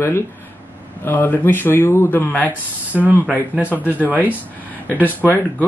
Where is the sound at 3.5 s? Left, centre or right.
Right.